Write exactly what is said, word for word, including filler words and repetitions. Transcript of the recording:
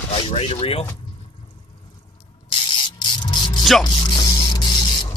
Are you ready to reel? Jump!